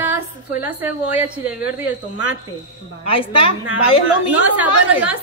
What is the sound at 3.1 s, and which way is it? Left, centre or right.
Speech, centre.